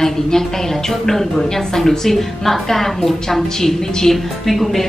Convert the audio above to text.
Này thì nhanh tay là chốt đơn với nhà sành đồ xinh mã K199. Mình cùng đến.